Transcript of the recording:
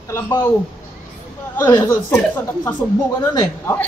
Kalabaw. Alam mo, sa Sugbo, ganun eh.